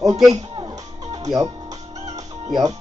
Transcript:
オッケー。いいよ。いいよ。